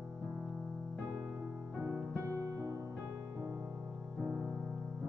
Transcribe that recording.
(no speech)